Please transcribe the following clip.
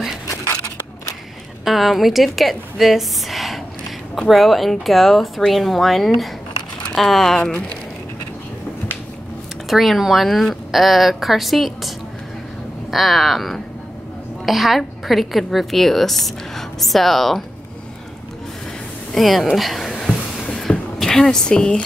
We did get this Grow and Go 3-in-1 car seat. It had pretty good reviews, so, and I'm trying to see.